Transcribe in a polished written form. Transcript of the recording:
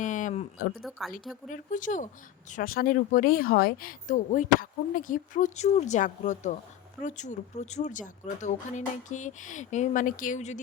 ওটা তো কালী ঠাকুরের পুজো, শ্মশানের উপরেই হয়। তো ওই ঠাকুর নাকি প্রচুর জাগ্রত, প্রচুর প্রচুর জাগ্রত। ওখানে নাকি মানে কেউ যদি।